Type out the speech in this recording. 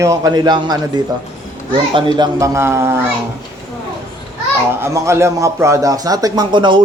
Yung kanilang ano dito, yung kanilang mga products. Natikman ko na ho.